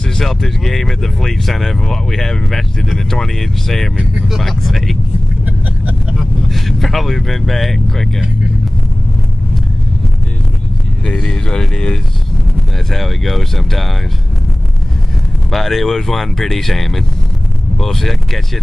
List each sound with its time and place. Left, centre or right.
0.2 s speech: centre
6.5 s speech: centre
11.1 s speech: centre
12.9 s speech: centre
15.5 s speech: centre